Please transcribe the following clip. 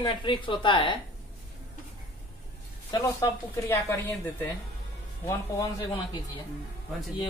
Matrix होता है, चलो सबको क्रिया करिए देते हैं। 1 को 1 से गुना कीजिए, ये।